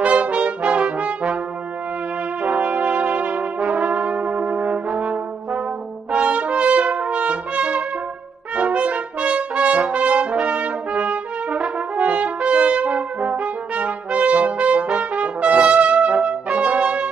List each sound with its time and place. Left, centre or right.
0.0 s brass instrument: right
0.6 s brass instrument: centre
2.4 s brass instrument: centre
2.7 s brass instrument: centre
6.1 s brass instrument: right
7.1 s trumpet: right
8.9 s brass instrument: centre
12.0 s brass instrument: right
12.8 s brass instrument: centre
13.8 s brass instrument: right
16.1 s brass instrument: centre
16.6 s brass instrument: centre